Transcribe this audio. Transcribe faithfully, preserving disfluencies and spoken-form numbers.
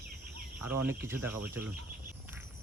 আরও অনেক কিছু দেখাবো, চলুন।